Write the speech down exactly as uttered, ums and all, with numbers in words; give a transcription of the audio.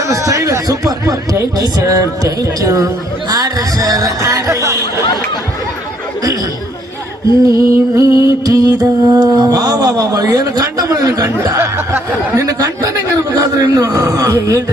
Style super. Thank you sir, thank you. ಆಡ್ರಿ sir, ಆಡ್ರಿ. ನೀ ಮೀಟಿದ. ವಾ ವಾ ವಾ ವಾ, ಏನು ಕಂಠ ನಿನ್ನ ಕಂಠ, ನಿನ್ನ ಕಂಠನೇ ಇರ್ಬೇಕಾದ್ರೆ ಇನ್ನು. ಏನ್ರಿ?